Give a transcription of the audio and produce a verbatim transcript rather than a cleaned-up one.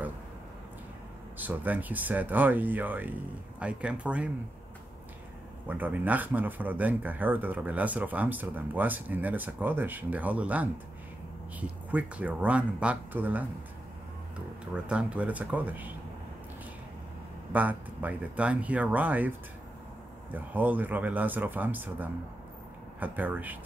So then he said, "Oi, oi, I came for him." When Rabbi Nachman of Horodenka heard that Rabbi Lazar of Amsterdam was in Eretz HaKodesh, in the Holy Land, he quickly ran back to the land, to, to return to Eretz HaKodesh. But by the time he arrived, the holy Rabbi Lazar of Amsterdam had perished.